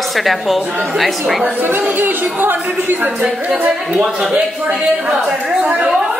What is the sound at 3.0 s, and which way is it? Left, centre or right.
A woman's voice, right.